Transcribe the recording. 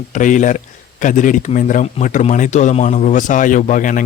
Trailer, கதிரடிக்கும் இயந்திரம் மற்றும் அனைத்து விதமான விவசாய உபகரணங்கள்.